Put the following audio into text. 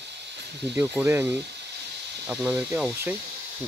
Video করে আমি আপনাদেরকে অবশ্যই।